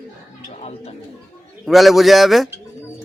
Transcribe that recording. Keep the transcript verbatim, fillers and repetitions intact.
উড়ালে বোঝা যাবে।